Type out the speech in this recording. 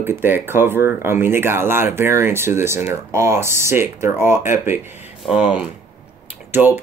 Look at that cover. I mean, they got a lot of variants to this, and they're all sick. They're all epic. Dope.